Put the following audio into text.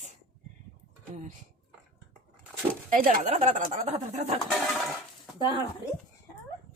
এই দাঁড়া দাঁড়া দাঁড়া দাঁড়া দাঁড়া দাঁড়া দাঁড়া দাঁড়া দাঁড়া রে।